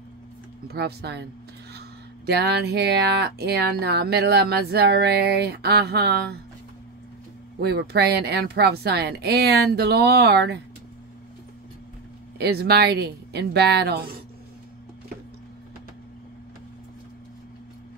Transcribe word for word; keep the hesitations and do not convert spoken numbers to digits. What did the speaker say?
I'm prophesying. Down here in the middle of Missouri. Uh-huh. We were praying and prophesying. And the Lord is mighty in battle.